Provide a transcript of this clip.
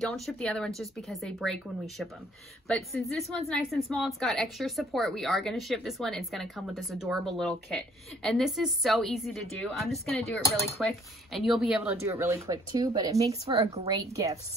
Don't ship the other ones just because they break when we ship them. But since this one's nice and small, it's got extra support, we are gonna ship this one. It's gonna come with this adorable little kit. And this is so easy to do. I'm just gonna do it really quick, and you'll be able to do it really quick too, but it makes for a great gift.